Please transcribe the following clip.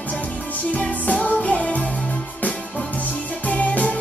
반짝이는 시간 속에 뭔가 시작되는.